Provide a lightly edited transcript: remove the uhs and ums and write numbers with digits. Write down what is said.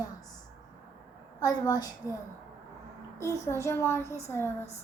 Hadi başlayalım. İlk önce market arabası.